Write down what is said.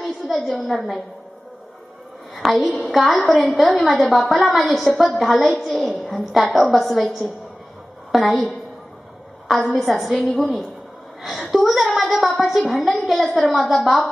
मी सुद्धा जेवणार नाही. आई, कालपर्यंत मी माझ्या बापाला माझी शपथ घालायचे आणि ताटावर बसवायचे, पण आई आज मी सासरे निघून येईल. तू जर माझ्या बापाशी भांडण केलंस तर माझा बाप.